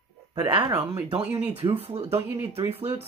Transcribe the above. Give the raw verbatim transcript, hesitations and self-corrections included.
But Adam, don't you need two flutes? Don't you need three flutes?